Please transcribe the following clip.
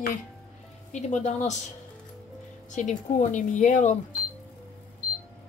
Idemo danas s jednim kuvanim jelom.